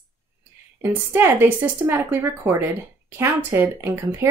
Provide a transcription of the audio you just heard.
Instead, they systematically recorded, counted, and compared